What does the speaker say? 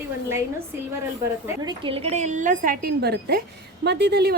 ಒಂದು line silver ಅಲ್ಲಿ ಬರುತ್ತೆ ನೋಡಿ. ಕೆಳಗಡೆ ಎಲ್ಲ ಸ್ಯಾಟಿನ್ ಬರುತ್ತೆ, ಮಧ್ಯದಲ್ಲಿ.